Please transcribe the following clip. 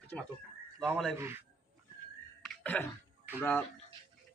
কিছু মাতো। আসসালামু আলাইকুম। আমরা।